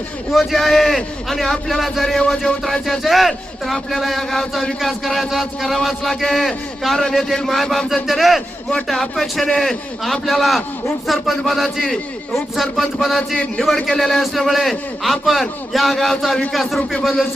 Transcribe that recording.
ओझे आहे आणि आपल्याला जर हे ओझे उतरायचे असेल तर आपल्याला या गावचा विकास करावाच लागेल. कारण येथील मायबाप जनतेने मोठ्या अपेक्षेने आपल्याला उपसरपंच पदाची निवड केलेली असल्यामुळे आपण या गावचा विकास रूपी बदलू.